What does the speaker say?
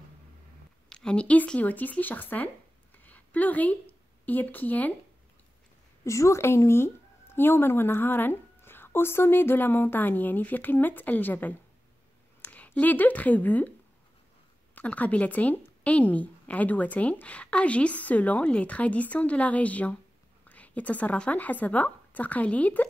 يعني إيسلي وتيسلي شخصان، pleuraient يبكيان، jour et nuit يوما ونهارا، au sommet de la montagne يعني في قمة الجبل. Les deux tribus القبيلتين، ennemies عدوتين، agissent selon les traditions de la région يتصرفان حسب تقاليد.